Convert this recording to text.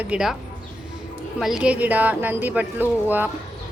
ಗಿಡ, ಮಲ್ಲಿಗೆ ಗಿಡ, ನಂದಿ ಬಟ್ಲು ಹೂವು.